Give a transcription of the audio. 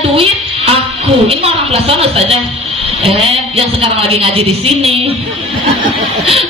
Duit aku. Ini orang belah sana saja. Yang sekarang lagi ngaji di sini.